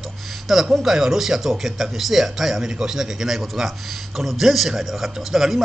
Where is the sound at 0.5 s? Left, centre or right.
Centre.